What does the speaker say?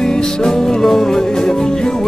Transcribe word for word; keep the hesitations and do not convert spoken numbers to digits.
Be so lonely if you.